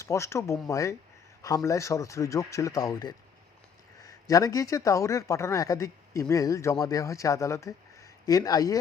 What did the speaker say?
স্পষ্ট মুম্বাইয়ে হামলায় সরাসরি যোগ ছিল তাহুরের। জানা গিয়েছে, তাহুরের পাঠানো একাধিক ইমেল জমা দেওয়া হয়েছে আদালতে। এনআইএ।